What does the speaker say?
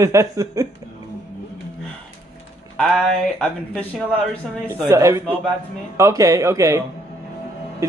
I've been fishing a lot recently, so it don't smell bad to me. Okay. So.